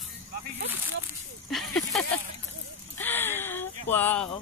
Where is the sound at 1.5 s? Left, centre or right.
Centre.